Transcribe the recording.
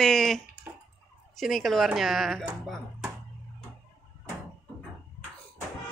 Nih, sini keluarnya. Gampang.